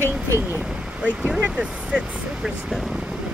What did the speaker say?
Painting you. Like, you have to sit super still.